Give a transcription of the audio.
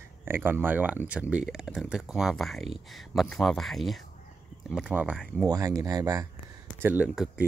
Đấy, còn mời các bạn chuẩn bị thưởng thức hoa vải, mật hoa vải nhé. Mật hoa vải mùa 2023, chất lượng cực kỳ.